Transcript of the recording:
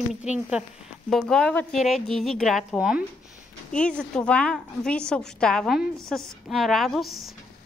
Димитринка Благоева-Диди, град Лом. И за това ви съобщавам с радост.